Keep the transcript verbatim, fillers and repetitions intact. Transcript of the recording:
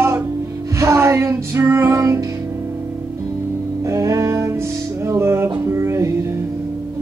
High and drunk and celebrating.